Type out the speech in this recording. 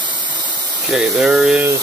Okay, there is